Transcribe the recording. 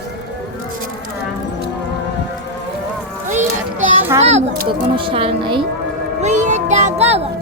সার মুক্ত, কোনো সার নাই।